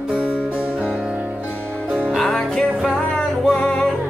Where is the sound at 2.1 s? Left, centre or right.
Centre.